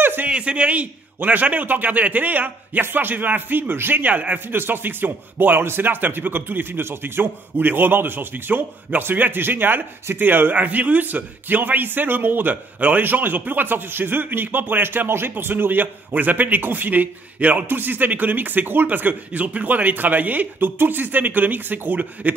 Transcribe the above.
C'est Mary. On n'a jamais autant regardé la télé, hein. Hier soir, j'ai vu un film génial, un film de science-fiction. Bon, alors le scénar, c'était un petit peu comme tous les films de science-fiction ou les romans de science-fiction, mais alors celui-là était génial. C'était un virus qui envahissait le monde. Alors les gens, ils ont plus le droit de sortir de chez eux uniquement pour aller acheter à manger, pour se nourrir. On les appelle les confinés. Et alors tout le système économique s'écroule parce qu'ils ont plus le droit d'aller travailler, donc tout le système économique s'écroule. Et